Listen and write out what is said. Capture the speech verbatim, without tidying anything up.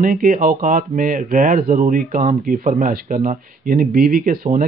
के औकात में गैर ज़रूरी काम की फरमाइश करना, यानी बीवी के सोने।